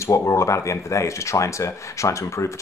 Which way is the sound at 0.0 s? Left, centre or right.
Left.